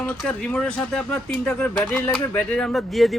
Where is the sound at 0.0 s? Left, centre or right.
Centre.